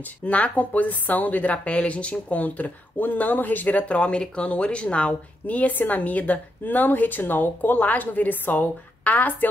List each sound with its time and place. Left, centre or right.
0.2 s a woman's voice: left
3.8 s speech: left
5.5 s a woman's voice: left